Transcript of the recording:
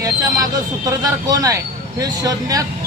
याच्या मागं सूत्रधार कोण आहे हे शोधण्यात.